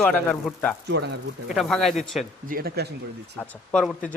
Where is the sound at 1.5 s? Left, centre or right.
Centre.